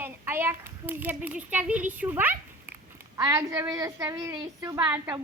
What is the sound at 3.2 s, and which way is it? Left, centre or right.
A child's voice, centre.